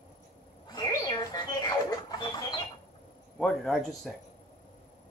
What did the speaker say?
What did I just say?